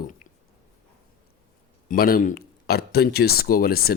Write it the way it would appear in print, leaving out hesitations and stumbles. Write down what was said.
మనం అర్థం చేసుకోవలసిన.